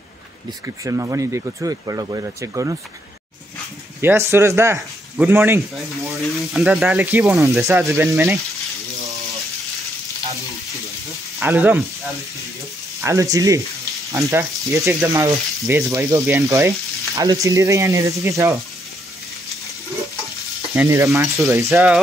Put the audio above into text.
डिस्क्रिप्सनमा पनि दिएको छु, एकपल्ट गएर चेक गर्नुहोस्। यस सुरज दा, गुड मर्निङ। अन्त दाले के बनाउनु हुँदैछ आज बिहान बिहानै? आलुदम, आलु चिल्ली। अन्त यो चाहिँ एकदम अब भेज भइगयो बिहानको है, आलु चिल्ली। र यहाँनिर चाहिँ के छ हौ? यहाँनिर मासु रहेछ।